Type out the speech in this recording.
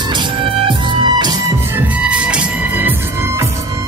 (no speech)